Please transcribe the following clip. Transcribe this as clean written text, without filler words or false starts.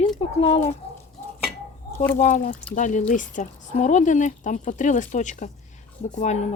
Поклала, порвала. Далі листя смородини, там по три листочка буквально.